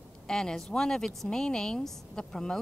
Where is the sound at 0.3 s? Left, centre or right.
Centre.